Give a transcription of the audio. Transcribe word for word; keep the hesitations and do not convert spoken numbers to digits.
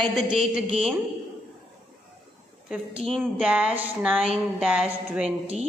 Write the date again, fifteen dash nine dash twenty.